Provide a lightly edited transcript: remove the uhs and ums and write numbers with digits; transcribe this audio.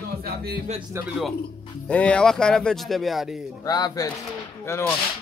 No, it's a vegetable though. Yeah, what kind of vegetable are they? Raw veg, you know.